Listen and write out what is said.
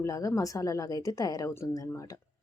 లాగా మసాలా లాగా అయితే తయారవుతుంది అనమాట.